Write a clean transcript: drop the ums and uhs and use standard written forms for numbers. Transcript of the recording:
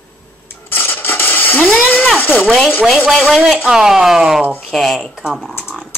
No, no, no, no, no. Okay, wait, wait, wait, wait, wait. Okay, come on.